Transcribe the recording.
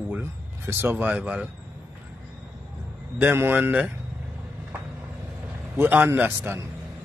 For survival. Them one there, we understand.